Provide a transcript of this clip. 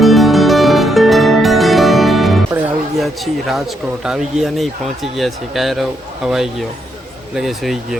આપણે આવી ગયા છીએ રાજકોટ. આવી ગયા નહીં, પહોંચી ગયા છીએ. કાયરવ હવાઈ ગયો, એટલે કે સૂઈ ગયો.